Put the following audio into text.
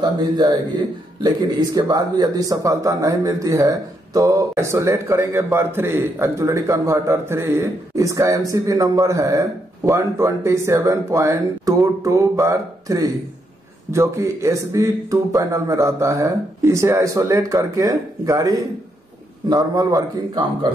मिल जाएगी। लेकिन इसके बाद भी यदि सफलता नहीं मिलती है तो आइसोलेट करेंगे bar 3 auxiliary converter 3, इसका MCB number है 127.22/3, जो कि SB2 panel में रहता है। इसे आइसोलेट करके गाड़ी नॉर्मल वर्किंग काम कर।